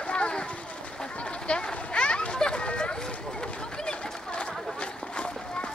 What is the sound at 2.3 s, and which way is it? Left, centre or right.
Chatter, left.